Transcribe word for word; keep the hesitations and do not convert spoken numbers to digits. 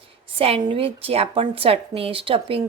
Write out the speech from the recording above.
सँडविचची आपण चटणी, स्टफिंग.